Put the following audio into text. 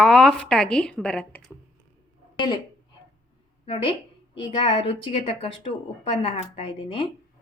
ಸಾಫ್ಟಾಗಿ ಬರುತ್ತೆ. ಮೇಲೆ ನೋಡಿ, ಈಗ ರುಚಿಗೆ ತಕ್ಕಷ್ಟು ಉಪ್ಪನ್ನು ಹಾಕ್ತಾಯಿದ್ದೀನಿ.